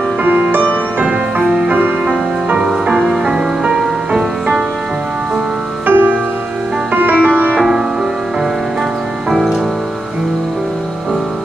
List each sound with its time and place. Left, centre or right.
0.2 s music: right
0.9 s music: right
2.6 s music: centre
5.9 s music: right
9.3 s music: centre